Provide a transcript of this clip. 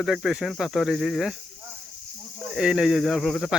দেখতেছেন পাথর, এই যে এই নাই যে অল্প।